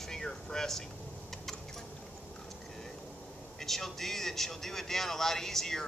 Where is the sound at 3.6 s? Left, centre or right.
Centre.